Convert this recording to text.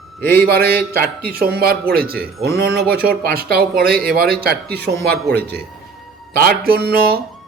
এইবারে 4টি সোমবার পড়েছে, অন্য অন্য বছর 5টাও পড়ে, এবারে 4টি সোমবার পড়েছে। তার জন্য।